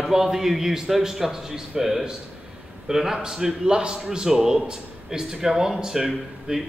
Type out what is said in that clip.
I'd rather you use those strategies first, but an absolute last resort is to go on to the